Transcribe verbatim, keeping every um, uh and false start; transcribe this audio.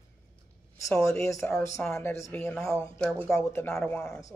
So it is the earth sign that is being the hoe. There we go with the Knight of Wands.